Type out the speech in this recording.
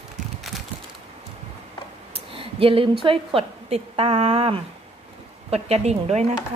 อย่าลืมช่วยกดติดตาม กดกระดิ่งด้วยนะคะ